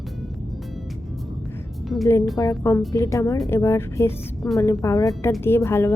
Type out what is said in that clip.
Blend করা complete আমার। এবার ফেস মানে পাউডারটা দিয়ে ভালোভাবে।